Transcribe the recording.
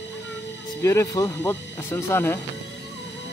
It's beautiful, बहुत सुनसान है।